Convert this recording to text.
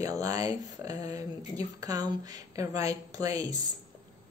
Your life, you've come a right place.